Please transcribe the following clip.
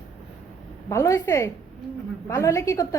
ভালো হয়েছে? ভালো হলে কি করতে?